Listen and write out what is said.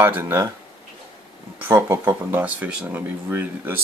In there. Proper, proper nice fish, and I'm going to be really, there's